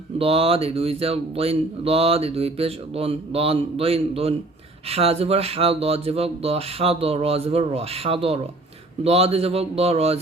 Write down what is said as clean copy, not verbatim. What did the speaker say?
ضاد দুই জের দিন, ضاد দুই পেশ দন, দন দইন দন। হা জবর হা, দ জবর দ, হা দ, র জবর র, হা দ র, ضاد জবর দ, র।